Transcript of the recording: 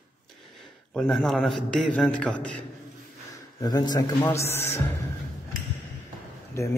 قلنا هنا رانا في D 24، 25 مارس.